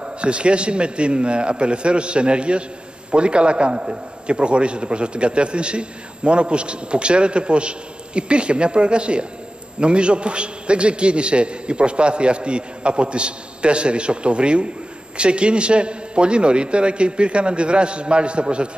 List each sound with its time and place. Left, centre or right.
0.0 s a man's voice: right